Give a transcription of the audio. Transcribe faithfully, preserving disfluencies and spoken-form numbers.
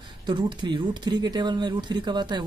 तो root three, root three के table में रूट थ्री कब आता है?